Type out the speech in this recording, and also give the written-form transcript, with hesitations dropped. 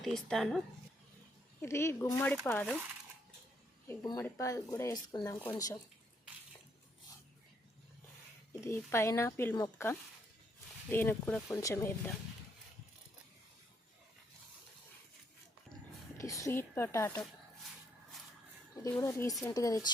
తీస్తాను. ఇది గుమ్మడి పాదు. ఈ గుమ్మడి పాదు కూడా వేసుకుందాం కొంచెం. ఇది పైనాపిల్ మొక్క, దీనికి కూడా కొంచెం వేద్దాం. ఇది స్వీట్ పొటాటో, ఇది కూడా రీసెంట్గా తెచ్చి.